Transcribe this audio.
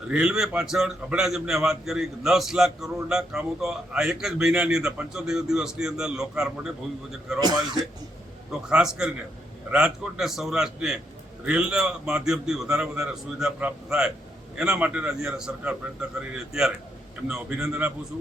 Railway પાછળ હમણાં જ એમને વાત કરી કે 10 લાખ કરોડના કામો તો આ એક જ મહિનાની અંદર, 75 દિવસની અંદર લોકાર્પણ, ભૂમિપૂજન કરવામાં આવ્યું છે. તો ખાસ કરીને રાજકોટને, સૌરાષ્ટ્રને રેલના માધ્યમથી વધારે વધારે સુવિધા પ્રાપ્ત થાય એના માટેના જ્યારે સરકાર પ્રયત્ન કરી રહી ત્યારે એમને અભિનંદન આપું છું.